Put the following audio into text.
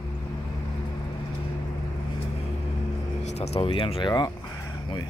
Está todo bien regado. Muy bien.